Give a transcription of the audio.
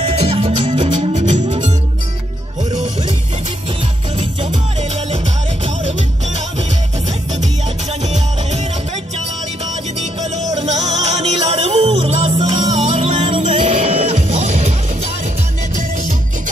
ہو روبری تے جتی اکھ وچوں مارے للکارے، ٹور متراں دی ویکھ سٹدی آ چنگیارے۔ نہ پیچاں والی باز دی کو لوڑ نہ، نی لڑ مورلا سوار لین دے۔ چار کانے تیرے شوقی۔